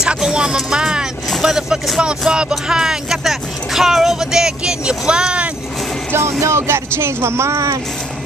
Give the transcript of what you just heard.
Taco on my mind, motherfuckers falling far behind. Got that car over there getting you blind. Don't know, gotta change my mind.